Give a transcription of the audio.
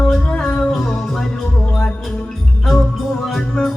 เหล้ามาดวด เอาขวดมา